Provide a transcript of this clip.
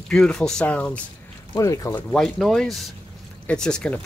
Beautiful sounds. What do they call it? White noise? It's just going to